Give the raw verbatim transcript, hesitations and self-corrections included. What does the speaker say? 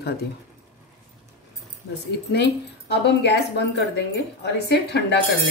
दिखाती हूँ, बस इतने ही। अब हम गैस बंद कर देंगे और इसे ठंडा कर लेंगे।